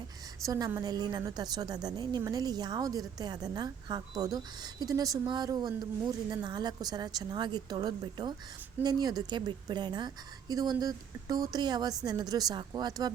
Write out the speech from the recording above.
So ನಮ್ಮ ಮನೇಲಿ ನಾನು ತರಿಸೋದು ಅದನ್ನೇ. ನಿಮ್ಮ ಮನೇಲಿ ಯಾವುದಿರುತ್ತೆ ಅದನ್ನು ಹಾಕ್ಬೋದು. ಇದನ್ನು ಸುಮಾರು ಒಂದು 3ರಿಂದ 4 ಸಲ ಚೆನ್ನಾಗಿ ತೊಳೆದ್ಬಿಟ್ಟು ನೆನೆಯೋದಕ್ಕೆ ಬಿಟ್ಬಿಡೋಣ. ಇದು ಒಂದು 2-3 ಅವರ್ಸ್ ನೆನೆದ್ರೂ ಸಾಕು, ಅಥವಾ.